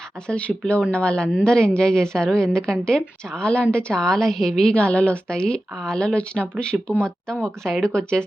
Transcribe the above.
అసలు షిప్లో ఉన్న వాళ్ళందరూ ఎంజాయ్ చేశారు. ఎందుకంటే చాలా అంటే చాలా హెవీగా అలలు వస్తాయి. ఆ అలలు వచ్చినప్పుడు షిప్ మొత్తం ఒక సైడ్కి వచ్చేస్తుంది.